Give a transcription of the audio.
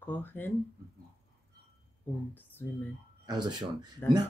Kochen und Schwimmen. Also schon. Na,